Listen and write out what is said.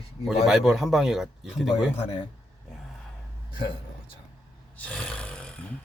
어제 말벌 한 방에 이렇게 된 거예요? 가네. 참.